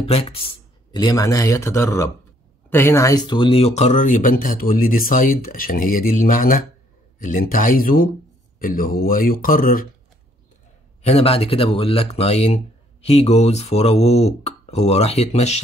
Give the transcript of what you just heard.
Practice اللي هي معناها يتدرب. انت هنا عايز تقول لي يقرر، يبقى انت هتقول لي decide، عشان هي دي المعنى اللي انت عايزه اللي هو يقرر. هنا بعد كده بقول لك 9، he goes for a walk، هو راح يتمشى.